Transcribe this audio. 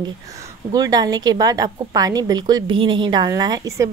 गुड़ डालने के बाद आपको पानी बिल्कुल भी नहीं डालना है, इसे।